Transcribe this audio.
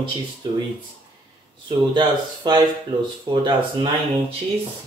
Inches to it. So that's 5 plus 4, that's 9 inches.